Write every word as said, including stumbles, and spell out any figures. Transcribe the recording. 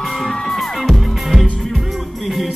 I need you to be real with me here.